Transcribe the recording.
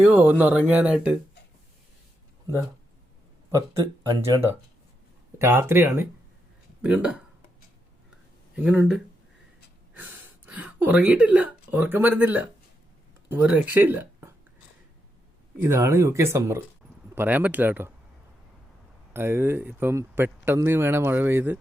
അയ്യോ, ഒന്ന് ഉറങ്ങാനായിട്ട്. എന്താ 10:05 കണ്ടോ, രാത്രിയാണ്. ഇത് കണ്ട എങ്ങനെയുണ്ട്? ഉറങ്ങിയിട്ടില്ല, ഉറക്കം വരുന്നില്ല, ഒരു രക്ഷയില്ല. ഇതാണ് UK summer. പറയാൻ പറ്റില്ല കേട്ടോ. അതായത് ഇപ്പം പെട്ടെന്ന് വേണം മഴ പെയ്ത്.